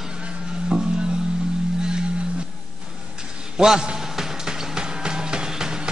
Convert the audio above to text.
Waa.